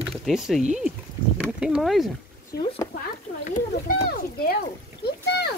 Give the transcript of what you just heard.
Só tem isso aí? Não tem mais, ó. Tinha uns 4 aí, mas a gente deu. Então.